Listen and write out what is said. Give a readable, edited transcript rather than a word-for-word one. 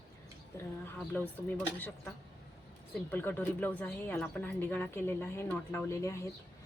तर हा ब्लाऊज तुम्ही बघू शकता, सिम्पल कटोरी ब्लाऊज आहे. याला पण हंडीगळा केलेला आहे, नॉट लावलेले आहेत.